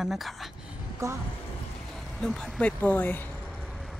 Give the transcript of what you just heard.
นะคะ ก็ ลมพัดปล่อยๆ